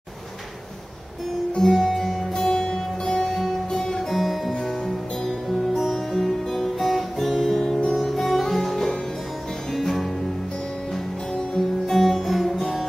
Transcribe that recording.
(no speech)